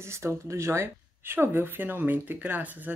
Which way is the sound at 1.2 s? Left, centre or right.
Right.